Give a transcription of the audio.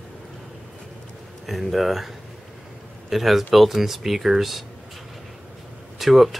And it has built-in speakers, two up